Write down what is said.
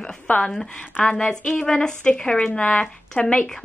Fun. And there's even a sticker in there to make